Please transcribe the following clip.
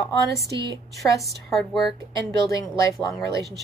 Honesty, trust, hard work, and building lifelong relationships.